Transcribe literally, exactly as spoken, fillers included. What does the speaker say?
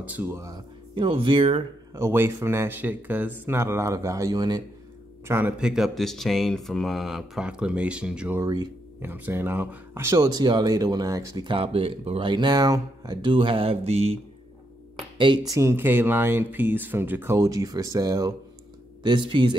To, uh, you know, veer away from that shit because it's not a lot of value in it. Trying to pick up this chain from uh, Proclamation Jewelry. You know what I'm saying? I'll, I'll show it to y'all later when I actually cop it. But right now, I do have the eighteen K lion piece from Jacoje for sale. This piece